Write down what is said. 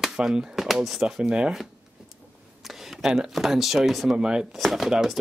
Fun old stuff in there. And show you some of my stuff that I was